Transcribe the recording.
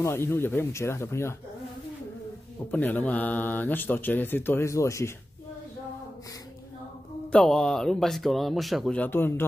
Nó ít nu giờ phải một chế ra cho朋友。我不念了嘛，你知道这里是多少多些。到啊，拢 bicycle 了，没事国家多。